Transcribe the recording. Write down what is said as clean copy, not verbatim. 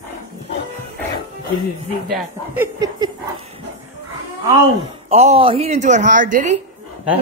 Did you see that? Oh! Oh, he didn't do it hard, did he? Huh?